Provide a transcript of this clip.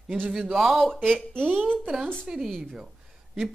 Individual e intransferível. E